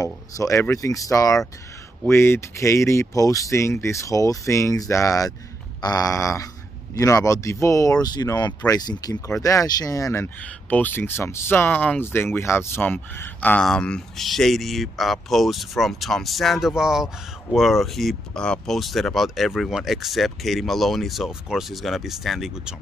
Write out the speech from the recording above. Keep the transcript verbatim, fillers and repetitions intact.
So everything started with Katie posting these whole things that, uh, you know, about divorce, you know, and praising Kim Kardashian and posting some songs. Then we have some um, shady uh, posts from Tom Sandoval, where he uh, posted about everyone except Katie Maloney. So of course he's gonna be standing with Tom.